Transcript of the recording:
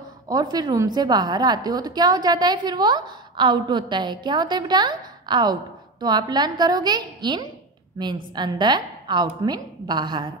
और फिर रूम से बाहर आते हो तो क्या हो जाता है? फिर वो आउट होता है। क्या होता है बेटा? आउट। तो आप लर्न करोगे इन मीन्स अंदर, आउट मीन बाहर।